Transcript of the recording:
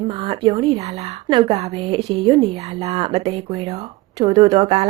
မှပြောနေတာလားနှုတ်ကပဲရေရွတ်နေတာလားမသေးကွယ်တော့ထို့သောကာလ။